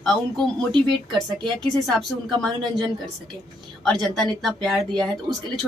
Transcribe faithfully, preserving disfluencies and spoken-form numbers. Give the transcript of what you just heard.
उनको मोटिवेट कर सके या किस हिसाब से उनका मनोरंजन कर सके। और जनता ने इतना प्यार दिया है तो उसके लिए।